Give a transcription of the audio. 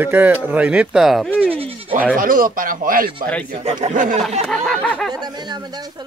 Así que, Reinita. Un saludo para Joel. Yo también le voy a mandar un saludo.